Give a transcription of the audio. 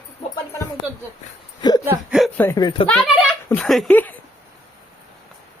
पप्पानी मला मग नाही भेटत. नाही.